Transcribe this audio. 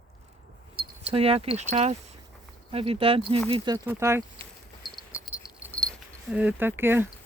Co jakiś czas ewidentnie widzę tutaj takie.